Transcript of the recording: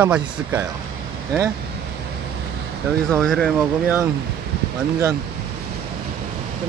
맛있을까요? 예? 여기서 회를 먹으면 완전.